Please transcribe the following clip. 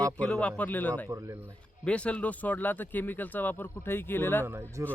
1 kilo वापरलेलं नाही. वापरलेलं नाही. बेसल डोस सोडला तर केमिकलचा वापर कुठेही केलेला पूर्ण नाही, झिरो.